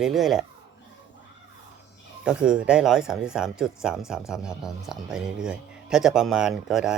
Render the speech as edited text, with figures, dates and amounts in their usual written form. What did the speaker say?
เรื่อยๆแหละ ก็คือได้ 133.333333 ไปเรื่อยๆ ถ้าจะประมาณก็ได้